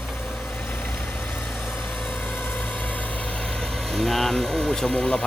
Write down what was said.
งานโอ้ชั่วโมงละ